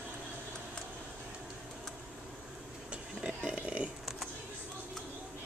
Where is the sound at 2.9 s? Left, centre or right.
Right.